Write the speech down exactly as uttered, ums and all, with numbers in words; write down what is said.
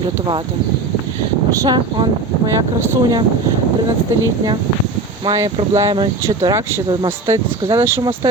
Врятувати. А ще он моя красуня тринадцятилітня має проблеми, чи то рак, чи то мастит. Сказали, що мастит.